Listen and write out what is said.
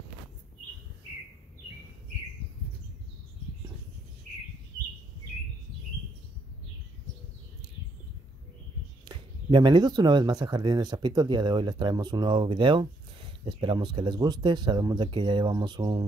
Bienvenidos una vez más a Jardín del Sapito. El día de hoy les traemos un nuevo video. Esperamos que les guste. Sabemos de que ya llevamos un